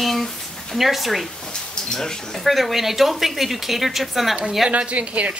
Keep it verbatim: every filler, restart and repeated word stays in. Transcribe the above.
Means nursery. Nursery. Further away, and I don't think they do cater trips on that one yet. They're not doing cater.